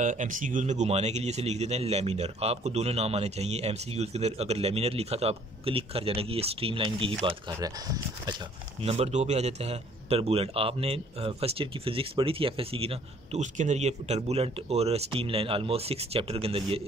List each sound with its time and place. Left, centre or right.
0.0 s speech: right; by 8.4 s centre
8.8 s speech: right